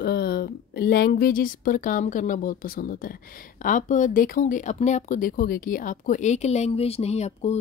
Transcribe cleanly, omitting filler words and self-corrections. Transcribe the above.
Languages पर काम करना बहुत पसंद होता है। आप देखोगे, अपने आप को देखोगे कि आपको एक लैंग्वेज नहीं, आपको